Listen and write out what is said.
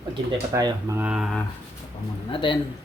Maghintay pa tayo, mga muna natin.